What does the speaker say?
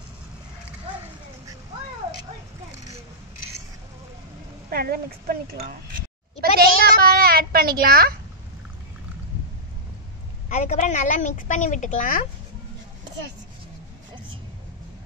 நல்லா மிக்ஸ் பண்ணிக்கலாம். இப்போ தேங்காய் பாலை ஆட் பண்ணிக்கலாம். அதுக்கப்புறம் நல்லா மிக்ஸ் பண்ணி விட்டுக்கலாம்.